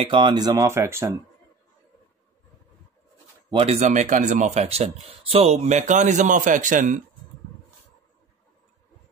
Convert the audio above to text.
Mechanism of action. What is the mechanism of action? So mechanism of action.